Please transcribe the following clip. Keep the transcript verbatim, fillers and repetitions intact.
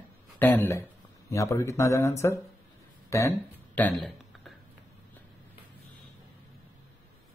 Ten lakh. यहाँ पर भी कितना आ जाएगा answer? Ten ten lakh.